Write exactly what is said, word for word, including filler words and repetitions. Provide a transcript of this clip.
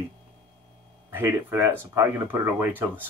Hate it for that, so probably gonna put it away till the